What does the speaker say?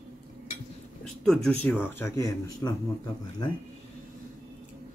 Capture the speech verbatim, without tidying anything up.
यस्तो जुसी भएको छ कि हेर्नुहोस् ल, म तपाईँहरूलाई।